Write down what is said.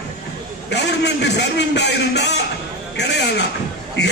Government சர்வெண்டா இருந்தா கிடையாதான்.